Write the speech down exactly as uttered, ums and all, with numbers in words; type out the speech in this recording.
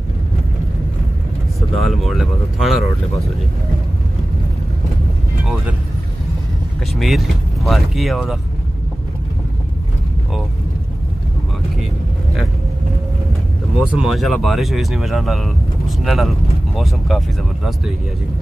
सदाल मोड़ ले पासों, थाना रोड ले पासों जी। ओ उधर कश्मीर मार्की है ओह्दा। ओ बाकी ते मौसम माशाअल्लाह बारिश होई इसनी वजह नाल उसने नाल मौसम काफ़ी ज़बरदस्त होई गया जी।